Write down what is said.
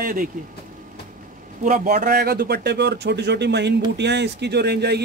ये देखिए पूरा बॉर्डर आएगा दुपट्टे पे और छोटी छोटी महीन बूटियां हैं। इसकी जो रेंज आएगी।